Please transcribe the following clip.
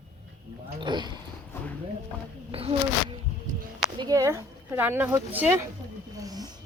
এদিকে রান্না হচ্ছে।